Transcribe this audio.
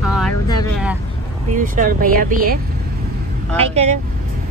और उधर पीयूष और भैया भी है। हाय करो।